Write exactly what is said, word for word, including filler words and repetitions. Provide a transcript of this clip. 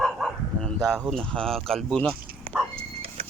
Ng dahon, ha, kalbo na.